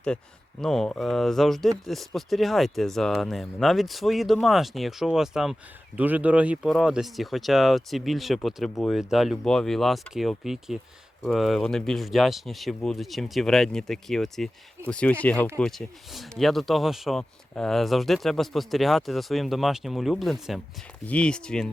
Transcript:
Ну, завжди спостерігайте за ними. Навіть свої домашні, якщо у вас там дуже дорогі породисті, хоча ці більше потребують, да, любові, ласки, опіки, вони більш вдячніші будуть, чим ті вредні такі, оці кусючі, гавкучі. Я до того, що завжди треба спостерігати за своїм домашнім улюбленцем, їсть він.